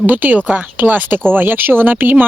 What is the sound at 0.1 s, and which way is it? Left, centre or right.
Speech, right.